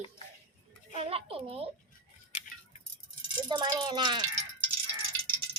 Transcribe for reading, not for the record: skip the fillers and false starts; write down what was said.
Wala ini. Ito man na.